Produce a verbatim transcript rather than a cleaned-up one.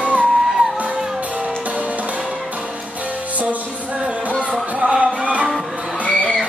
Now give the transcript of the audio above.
So she said, what's the problem?